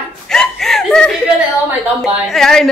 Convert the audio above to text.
This is heavier than all my dumb wine. I know.